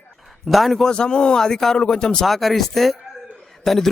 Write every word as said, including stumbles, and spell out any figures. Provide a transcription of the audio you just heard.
దానికోసము అధికారులు కొంచెం సహకరిస్తే దాన్ని.